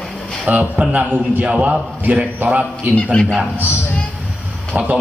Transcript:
Penanggung jawab Direktorat Intendans.